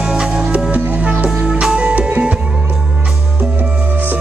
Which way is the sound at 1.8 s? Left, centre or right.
Right.